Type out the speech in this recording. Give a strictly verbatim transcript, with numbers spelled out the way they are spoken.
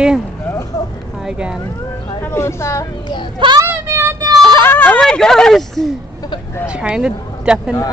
Hi again. Hi, Melissa. Hi, Amanda! Oh my gosh! Trying to deafen.